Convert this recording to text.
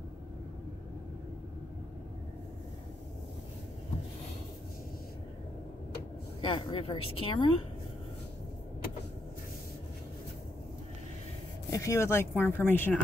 Got reverse camera. If you would like more information